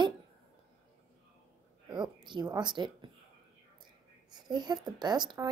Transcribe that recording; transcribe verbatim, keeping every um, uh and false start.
Oh, he lost it. So they have the best